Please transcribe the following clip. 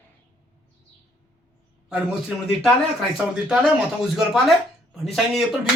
వాడు ముస్లింలు తిట్టాలి, క్రైస్తవులు తిట్టాలి, మొత్తం ఉసిగొలపాలి. బండి సంజయ్ చెప్తాడు.